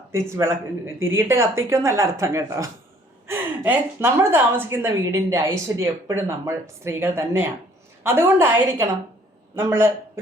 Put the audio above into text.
വിളക്ക് തിരിയിട്ട് കത്തിക്കുമെന്നല്ല അർത്ഥം കേട്ടോ. നമ്മൾ താമസിക്കുന്ന വീടിന്റെ ഐശ്വര്യം എപ്പോഴും നമ്മൾ സ്ത്രീകൾ തന്നെയാണ്. അതുകൊണ്ടായിരിക്കണം നമ്മൾ.